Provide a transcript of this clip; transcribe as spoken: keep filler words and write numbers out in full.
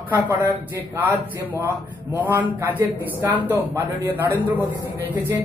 রক্ষা করার যে কাজ, যে মহান কাজের দৃষ্টান্ত মাননীয় নরেন্দ্র মোদীজি রেখেছেন।